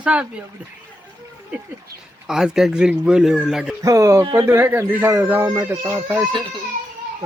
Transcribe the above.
આજ કંઈક જરીક બોલે એવું લાગે. તો બધું હે કે નિશાળે જવા માટે તૈયાર થાય છે.